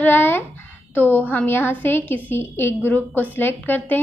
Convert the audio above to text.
रहा है। तो हम यहाँ से किसी एक ग्रुप को सिलेक्ट करते हैं।